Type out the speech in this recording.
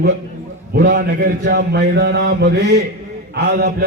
बुऱ्हाणनगरच्या मैदानामध्ये आज आपल्या.